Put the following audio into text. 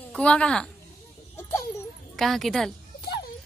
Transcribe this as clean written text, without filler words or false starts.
कुआं कहाँ? कहाँ किधर?